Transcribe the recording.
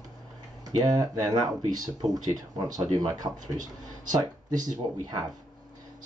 Yeah, then that will be supported once I do my cut throughs. So this is what we have.